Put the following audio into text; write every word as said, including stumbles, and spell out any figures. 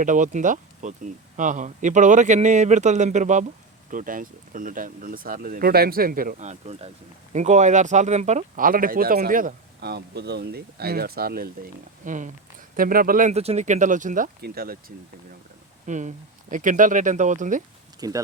ఇట పోతుందా? పోతుంది. ఆహా. ఇప్పటి వరకు ఎన్ని విడతలు తెంపారు బాబు? టూ టైమ్స్, రెండు టైం రెండు సార్లు. Two times తెంపారు. Two times. ఇంకో ఐదు ఆరు సార్లు తెంపారు. ఆల్రెడీ పూత ఉంది కదా? పూత ఉంది, ఐదు ఆరు సార్లు వెళ్తాయి ఇంకా. ఉమ్. తెంపినప్పుడల్లా ఎంత వచ్చింది? క్వింటల్ వచ్చిందా? క్వింటాల్ వచ్చింది తెంపినప్పుడు. ఉమ్. ఈ క్వింటల్ రేట్ ఎంత పోతుంది? క్వింటాల్.